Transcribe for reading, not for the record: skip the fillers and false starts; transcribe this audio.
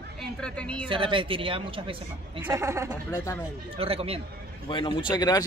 Entretenida. Se repetiría muchas veces más, en serio. Completamente. Lo recomiendo. Bueno, muchas gracias.